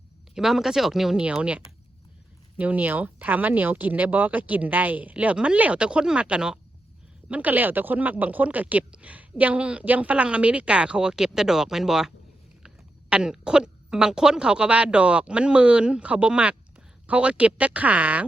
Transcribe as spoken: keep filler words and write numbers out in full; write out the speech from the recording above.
เห็นบ่มันก็จะออกเหนียวเหนียวๆเนี่ย เหนียวเหนียวๆถามว่าเหนียวกินได้บ่ก็กินได้แล้วมันแล้วแต่คนมักอะเนาะ มันก็แล้วแต่คนมักบางคนก็เก็บยังยังฝรั่งอเมริกาเขาก็เก็บแต่ดอกแม่นบ่ อันคนบางคนเขาก็ว่าดอกมันมืนเขาบ่มัก เขาก็เก็บแต่ขา